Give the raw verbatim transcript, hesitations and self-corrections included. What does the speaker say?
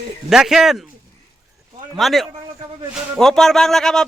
দেখেন, মানে ওপার বাংলা কাবাব।